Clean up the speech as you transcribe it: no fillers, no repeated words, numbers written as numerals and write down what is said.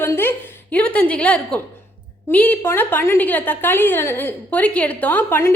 வந்து 25 கிலோ இருக்கும். மீறி போனால் 12 கிலோ தக்காளி இதில் பொறுக்கி எடுத்தோம். 12.